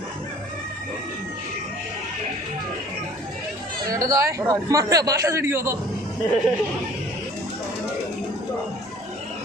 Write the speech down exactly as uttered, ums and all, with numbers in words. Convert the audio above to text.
अरे तो आए मारे बाहर चढ़ी हो तो।